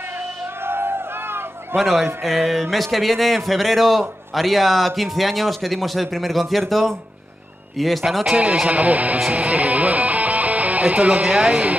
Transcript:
Bueno, el mes que viene, en febrero, haría 15 años que dimos el primer concierto y esta noche se acabó. Así que, bueno, esto es lo que hay.